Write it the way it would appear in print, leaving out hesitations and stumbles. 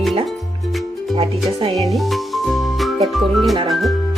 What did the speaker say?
हिला वाटीच्या साहाय्याने कट करून घेणार आहोत.